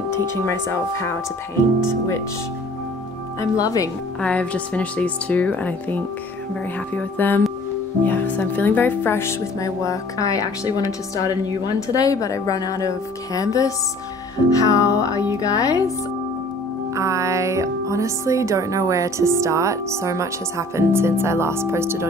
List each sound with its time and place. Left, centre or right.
0.5 s speech: left
3.3 s speech: left
4.2 s speech: centre
6.9 s music: left
8.0 s speech: left
16.9 s speech: right